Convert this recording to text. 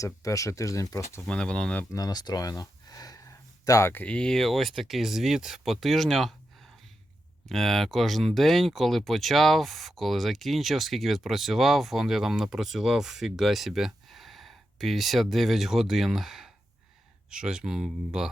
Це перший тиждень, просто в мене воно не настроєно. Так, і ось такий звіт по тижню. Кожен день, коли почав, коли закінчив, скільки відпрацював. Вон я там напрацював, фіга собі, 59 годин. Щось.